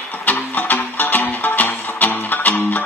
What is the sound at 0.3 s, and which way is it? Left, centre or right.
Music, left.